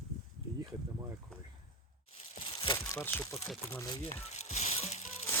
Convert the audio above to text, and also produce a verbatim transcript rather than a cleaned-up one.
І їхати немає коли. Так, перший пакет у мене є.